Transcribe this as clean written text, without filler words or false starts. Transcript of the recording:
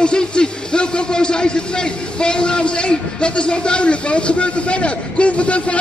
Positie. Wilco Koos 2, Walravens 1. Dat is wel duidelijk, maar wat gebeurt er verder? Koen van Duffen.